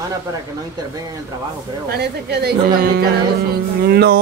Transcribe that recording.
Para que no intervengan en el trabajo, creo. Parece que le dicen que era domingo. No.